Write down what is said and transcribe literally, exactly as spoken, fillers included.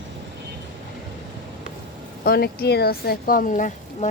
অনেকটি আছে, কম না।